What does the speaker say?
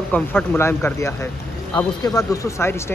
Comfort मुलायम कर दिया है। अब उसके बाद दोस्तों साइड स्टैंड।